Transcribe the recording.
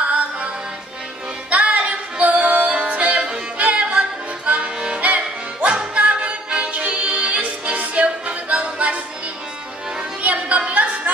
Дали хлопцем лево душа, он такой плечистый, всех голосистый, крепко бьет.